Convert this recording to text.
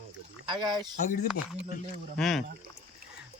Hi guys.